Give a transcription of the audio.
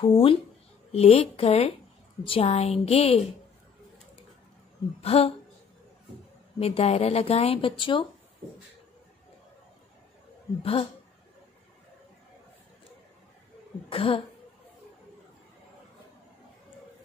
फूल लेकर जाएंगे। भ में दायरा लगाएं बच्चों। भ, घ।